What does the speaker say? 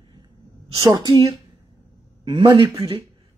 Sortir, manipuler.